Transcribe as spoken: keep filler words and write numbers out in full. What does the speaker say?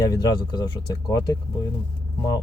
Я відразу казав, що це котик, бо він мав.